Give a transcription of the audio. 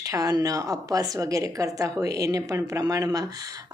અનુષ્ઠાન, ઉપવાસ વગેરે કરતા હોય એને પણ પ્રમાણમાં.